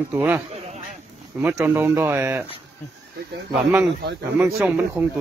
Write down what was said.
Tus na, muab tso nrau nrog Vam Meej Xyooj Npab Khoo tus.